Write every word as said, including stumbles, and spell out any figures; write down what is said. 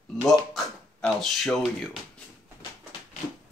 Look, I'll show you.